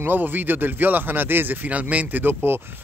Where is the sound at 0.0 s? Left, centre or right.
Right.